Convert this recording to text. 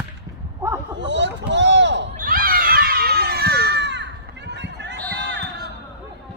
오, 좋아!